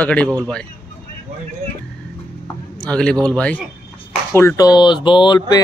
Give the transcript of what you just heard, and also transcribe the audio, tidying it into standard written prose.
तगड़ी बॉल भाई, अगली बॉल भाई, full toss ball पे।